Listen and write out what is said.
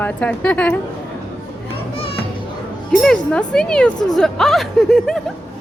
Zaten. Güneş, nasıl iniyorsunuz? Ah!